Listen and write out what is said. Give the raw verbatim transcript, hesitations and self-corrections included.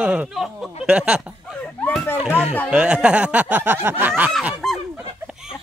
De verdad,